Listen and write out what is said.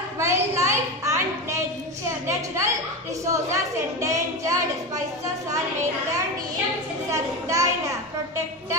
Wildlife and natural resources. Endangered species are maintained in certain protected.